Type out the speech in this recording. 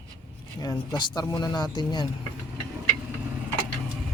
Yan, plaster muna natin yan.